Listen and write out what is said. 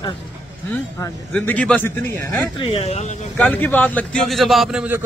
हाँ जी। जिंदगी बस इतनी है, हैं? इतनी है। कल की बात लगती होगी जब आपने मुझे।